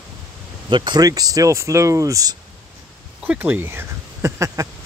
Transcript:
The creek still flows quickly.